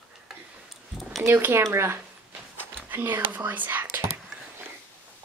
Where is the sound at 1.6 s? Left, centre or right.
Right.